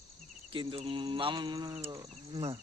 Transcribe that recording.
কিন্তু আমার মনে হলো না।